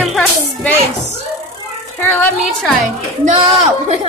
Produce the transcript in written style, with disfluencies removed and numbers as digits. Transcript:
Press space. Here, let me try. No!